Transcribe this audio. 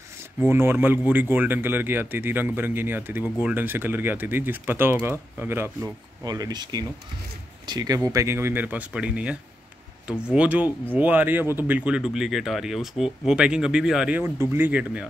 वो नॉर्मल पूरी golden colour की आती थी, रंग बिरंगी नहीं आती थी, वो गोल्डन से कलर की आती थी, जिस पता होगा अगर आप लोग ऑलरेडी शौकीन हो, ठीक है। वो पैकिंग अभी मेरे पास पड़ी नहीं है, तो वो जो वो आ रही है वो तो बिल्कुल ही डुप्लीकेट आ रही है, उसको वो पैकिंग अभी भी आ रही है, वो डुप्लीकेट में आ।